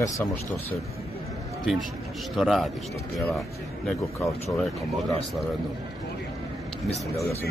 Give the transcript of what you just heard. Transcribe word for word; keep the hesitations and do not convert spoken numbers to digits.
Ne samo što se tim što radi, što pjeva, nego kao čovjekom odrasla u jednu, mislim da je.